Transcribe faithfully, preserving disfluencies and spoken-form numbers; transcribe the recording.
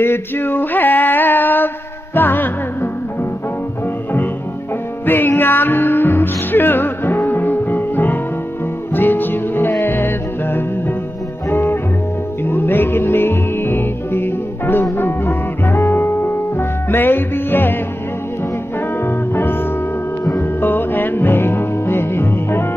Did you have fun being untrue? Did you have fun in making me feel blue? Maybe yes, oh, and maybe.